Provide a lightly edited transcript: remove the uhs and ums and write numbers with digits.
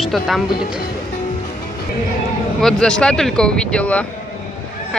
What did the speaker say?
Что там будет. Вот зашла, только увидела.